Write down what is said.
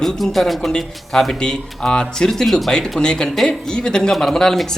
అడుగుతుంటారనుకోండి. కాబట్టి ఆ చిరుతిళ్ళు బయట కొనే కంటే ఈ విధంగా మరమరాల మిక్స్.